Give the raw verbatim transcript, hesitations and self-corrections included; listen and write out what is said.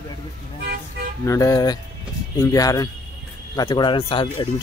नोडे इन बिहार ᱨᱮᱱ ᱜᱟᱛᱮ ᱠᱚᱲᱟ ᱨᱮᱱ ᱥᱟᱦᱮᱵ एडमिट।